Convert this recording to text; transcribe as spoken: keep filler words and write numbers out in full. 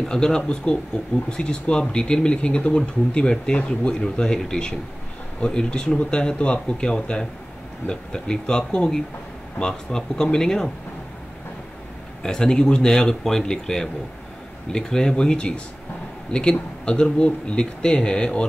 अगर आप उसको उसी चीज़ को आप डिटेल में लिखेंगे तो वो ढूंढती बैठते हैं, फिर वो होता है इरिटेशन, और इरिटेशन होता है तो आपको क्या होता है, तकलीफ तो आपको होगी, मार्क्स तो आपको कम मिलेंगे ना। ऐसा नहीं कि कुछ नया पॉइंट लिख रहे हैं, वो लिख रहे हैं वही चीज़, लेकिन अगर वो लिखते हैं और।